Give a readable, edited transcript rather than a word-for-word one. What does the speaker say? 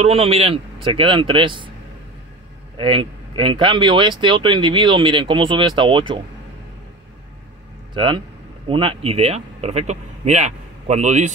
1, miren, se quedan 3. En cambio, este otro individuo, miren cómo sube hasta 8. ¿Se dan una idea? Perfecto. Mira, cuando dice